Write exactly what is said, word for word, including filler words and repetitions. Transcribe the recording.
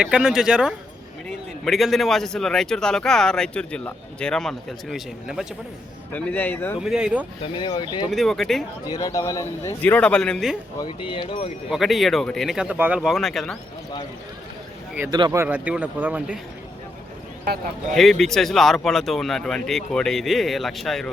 ఎక్కడి నుంచి వచ్చారు? మెడికల్ దిని వాసస్సులు, రాయచూరు తాలూకా, రాయచూరు జిల్లా. జయరామ్ అన్న తెలిసిన విషయం. నెంబర్ చెప్పండి. తొమ్మిది ఐదు. తొమ్మిది ఐదు. తొమ్మిది ఒకటి. తొమ్మిది ఒకటి. జీరో డబల్ ఎనిమిది. జీరో డబల్ ఎనిమిది. ఒకటి ఏడు ఒకటి. ఒకటి ఏడు ఒకటి. ఎన్నికంత బాగా బాగున్నాయి కదనా? ఎద్దులు అప్పుడు రద్దీ ఉండే పోదామంటే. హెవీ బిగ్ సైజులో ఆరు పళ్ళతో ఉన్నటువంటి కోడే ఇది. లక్ష ఇరవై.